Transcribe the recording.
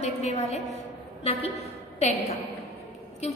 देखने वाले, ना कि 10 का। क्योंकि।